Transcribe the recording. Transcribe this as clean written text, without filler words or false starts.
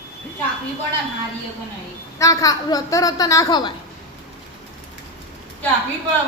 ચાકરી પડે હારી કે નહીં? ના ખા, રતો રતો ના ખવાય. ચાકરી પડે.